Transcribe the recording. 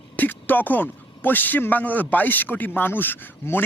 ঠিক তখন পশ্চিম বাংলার 22 কোটি মানুষ মনে